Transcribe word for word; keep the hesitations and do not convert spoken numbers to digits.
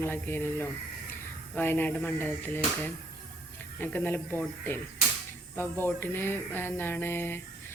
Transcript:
ആണല്ലോ വയനാട് മണ്ഡലത്തിലൊക്കെ. ഞങ്ങൾക്ക് ഇന്നലെ ബോട്ടിന്, അപ്പോൾ ബോട്ടിന് എന്താണ്.